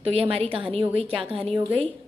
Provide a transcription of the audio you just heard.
तो ये हमारी कहानी हो गई। क्या कहानी हो गई?